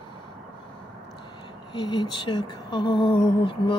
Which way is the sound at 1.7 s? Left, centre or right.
Centre.